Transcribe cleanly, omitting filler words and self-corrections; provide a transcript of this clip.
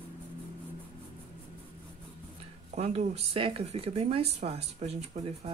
Quando seca, fica bem mais fácil pra gente poder fazer.